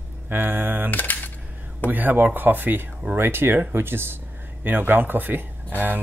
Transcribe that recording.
And we have our coffee right here, which is, you know, ground coffee. And